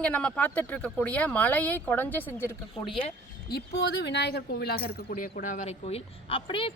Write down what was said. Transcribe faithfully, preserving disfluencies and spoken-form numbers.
இங்கே நம்ம பார்த்துட்டு இருக்கக்கூடிய மலையை கொடைஞ்சு செஞ்சிருக்கக்கூடிய இப்போது விநாயகர் கோவிலாக இருக்கக்கூடிய குடாவரை கோயில். அப்படியே.